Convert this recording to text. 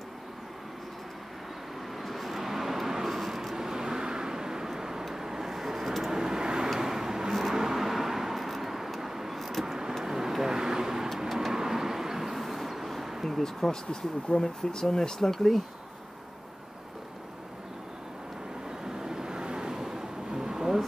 There we go. Fingers crossed this little grommet fits on there snugly. And it does.